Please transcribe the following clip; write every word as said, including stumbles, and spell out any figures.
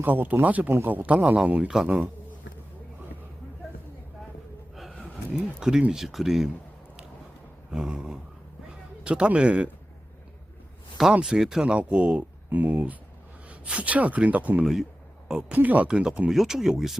가고 또 낮에 보는 거하고 달라 나오니까는 이 그림이지, 그림. 어. 저 다음에 다음 생에 태어나고 뭐 수채화 그린다 하면은 어, 풍경화 그린다 하면 요쪽에 오겠습니다.